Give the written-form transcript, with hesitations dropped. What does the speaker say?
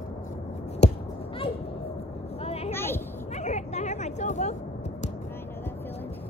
Oh, that hurt my toe, bro. I know that feeling.